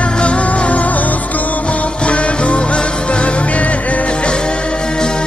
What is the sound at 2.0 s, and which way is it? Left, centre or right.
Music, left.